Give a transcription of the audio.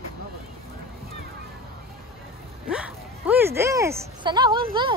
Who is this? Sana, who is this?